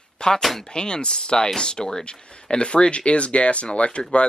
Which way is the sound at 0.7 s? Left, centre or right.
Left.